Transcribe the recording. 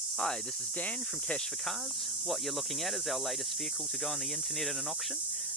Hi, this is Dan from Cash for Cars. What you're looking at is our latest vehicle to go on the internet at an auction.